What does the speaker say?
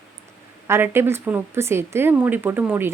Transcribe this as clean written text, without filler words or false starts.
அரை table spoon உப்பு சேர்த்து மூடி போட்டு மூடிடுங்க.